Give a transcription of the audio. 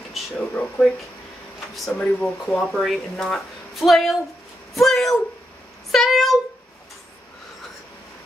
I can show real quick if somebody will cooperate and not flail, flail, sail.